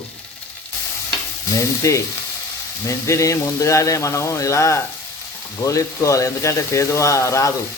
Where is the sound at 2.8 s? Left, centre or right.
Left.